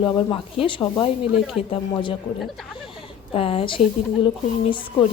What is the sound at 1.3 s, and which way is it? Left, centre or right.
Speech, centre.